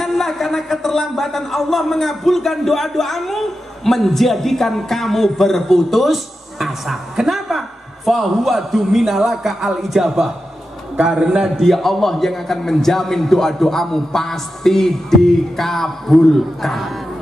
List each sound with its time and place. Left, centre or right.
0.0 s speech: centre
11.0 s a man's voice: right
11.6 s a man's voice: centre